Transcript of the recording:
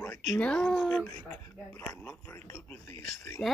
No. But I'm not very good with these things.